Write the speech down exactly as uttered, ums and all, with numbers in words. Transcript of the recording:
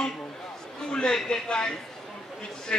Tous les détails sont fixés.